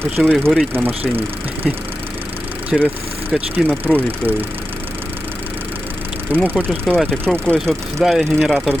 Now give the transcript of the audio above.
Почали горіти на машині через скачки напруги тої. Тому хочу сказати, якщо в когось от сідає генератор.